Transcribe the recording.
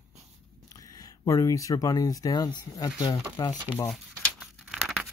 Where do Easter bunnies dance? At the basketball.